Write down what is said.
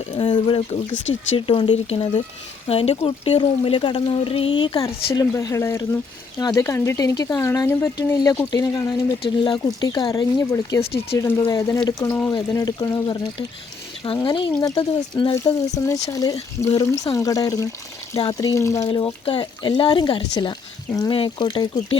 ഇവിടെ സ്റ്റിച്ച് ഇട്ടുകൊണ്ടിരിക്കുന്നത്. അതിൻ്റെ കുട്ടി റൂമിൽ കിടന്ന് ഒരേ കരച്ചിലും ബഹളമായിരുന്നു. അത് കണ്ടിട്ട് എനിക്ക് കാണാനും പറ്റണില്ല, കുട്ടീനെ കാണാനും പറ്റണില്ല. ആ കുട്ടി കരഞ്ഞ് പൊളിക്കുക, സ്റ്റിച്ച് ഇടുമ്പോൾ വേദന എടുക്കണോ വേദന എടുക്കണോ പറഞ്ഞിട്ട്. അങ്ങനെ ഇന്നലത്തെ ദിവസം എന്ന് വെച്ചാൽ വെറും സങ്കടമായിരുന്നു. രാത്രിയും പകലും ഒക്കെ എല്ലാവരും കരച്ചിലാണ്, ഉമ്മയായിക്കോട്ടെ കുട്ടി.